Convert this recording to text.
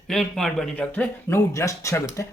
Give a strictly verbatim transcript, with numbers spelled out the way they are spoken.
Late ಮಾಡಬೇಡಿ ಡಾಕ್ಟ್ರೆ, ನೋವು ಜಾಸ್ತಿ ಆಗುತ್ತೆ.